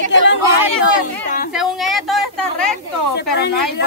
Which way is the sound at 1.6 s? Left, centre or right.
Centre.